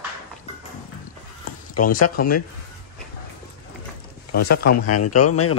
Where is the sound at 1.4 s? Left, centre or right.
Left.